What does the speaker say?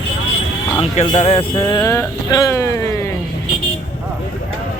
Uncle দাঁড়ায় আছে। এই।